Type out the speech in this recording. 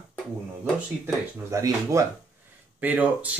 1, 2 y 3, nos daría igual. Pero si